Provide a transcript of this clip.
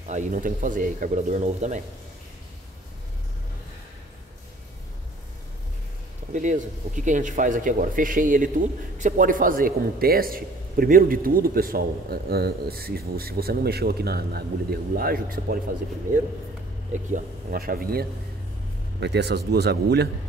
Aí não tem o que fazer, aí carburador novo também. Então, beleza. O que que a gente faz aqui agora? Fechei ele tudo. O que você pode fazer como teste? Primeiro de tudo, pessoal, se você não mexeu aqui na agulha de regulagem, o que você pode fazer primeiro é aqui, ó, uma chavinha. Vai ter essas duas agulhas.